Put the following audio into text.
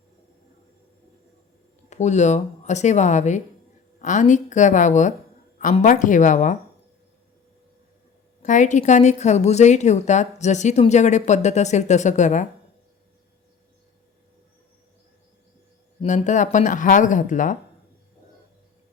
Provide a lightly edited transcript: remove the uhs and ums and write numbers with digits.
फुलं असे व्हावे आणि करावर आंबा ठेवावा. काही ठिकाणी खरबूजही ठेवतात, जशी तुमच्याकडे पद्धत असेल तसं करा. नंतर आपण हार घातला.